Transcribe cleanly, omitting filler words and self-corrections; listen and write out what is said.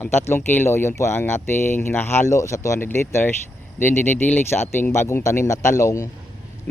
Ang 3 kilo, yun po ang ating hinahalo sa 200 liters. Then dinidilig sa ating bagong tanim na talong.